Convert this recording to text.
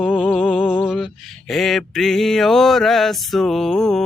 হে প্রিয় রাসূল।